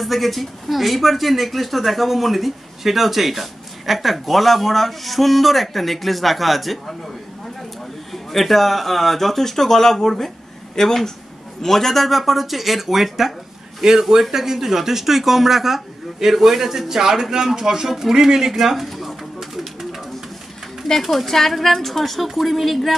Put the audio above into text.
দেখেছি। এইবার যে নেকলেসটা দেখাবো মনিদি, সেটা হচ্ছে এইটা একটা গলা ভরা সুন্দর একটা নেকলেস রাখা আছে। এটা যথেষ্ট গলা ভরবে এবং মজাদার ব্যাপার হচ্ছে এর ওয়েটটা কিন্তু যথেষ্টই কম রাখা। এর ওয়েট আছে 4 গ্রাম 620 মিলিগ্রাম। দেখো, 4 গ্রাম 620 মিলিগ্রাম।